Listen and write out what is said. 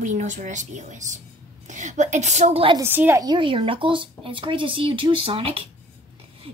Nobody knows where Espio is. But it's so glad to see that you're here, Knuckles. And it's great to see you too, Sonic.